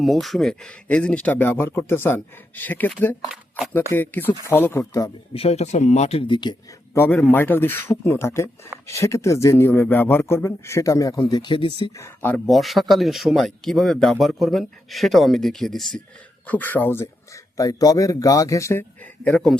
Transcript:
মৌসুমে এই জিনিসটা ব্যবহার করতে চান, সেক্ষেত্রে আপনাকে কিছু ফলো করতে হবে। বিষয়টা হচ্ছে মাটির দিকে, টবের মাটিটা যদি শুকনো থাকে সেক্ষেত্রে যে নিয়মে ব্যবহার করবেন সেটা আমি এখন দেখিয়ে দিচ্ছি। আর বর্ষাকালীন সময় কিভাবে ব্যবহার করবেন সেটাও আমি দেখিয়ে দিচ্ছি খুব সহজে। তাই টবের গা ঘেঁষে এরকম।